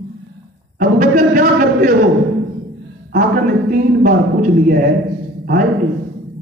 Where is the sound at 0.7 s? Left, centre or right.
Right.